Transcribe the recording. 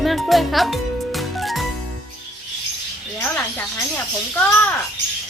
มากด้วยครับ แล้วหลังจากนั้นเนี่ยผมก็